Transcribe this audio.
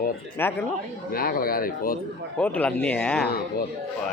మేకలు? మేకలు కాదు, పోతు. పోతులు అన్నీ. పోతు.